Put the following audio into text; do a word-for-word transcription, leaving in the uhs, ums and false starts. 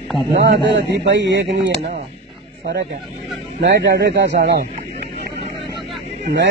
ना लतीफ भाई एक नहीं है ना, फर्क है। नाइट राइडर का साड़ा।